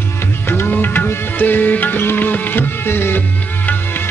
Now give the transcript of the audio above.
डूबते डूबते।